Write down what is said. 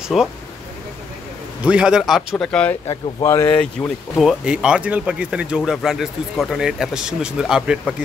2800 টাকায় একেবারে ইউনিক। তো এই অরিজিনাল পাকিস্তানি জহুরা ব্র্যান্ডের সুইস কটনের এত সুন্দর সুন্দর আপডেট।